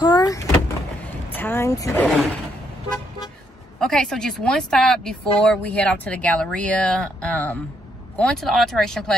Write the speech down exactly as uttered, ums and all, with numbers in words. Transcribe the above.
Car, time to go. Okay, so just one stop before we head out to the Galleria. Um, going to the alteration place.